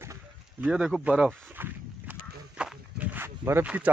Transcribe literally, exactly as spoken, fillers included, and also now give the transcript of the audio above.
ये देखो बर्फ, बर्फ की।